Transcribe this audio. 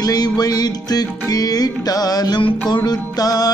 வைத்து கேட்டாலும் கொடுத்தார்.